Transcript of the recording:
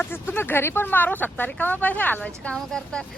तुम्ही घरी पण मारू शकता, रिकामा पैसे घालवायचे काम करता.